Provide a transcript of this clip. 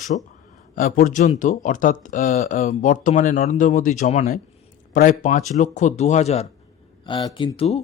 পর্যন্ত, অর্থাৎ বর্তমানে নরেন্দ্র মোদী জমানায় প্রায় 5,02,000 কিন্তু।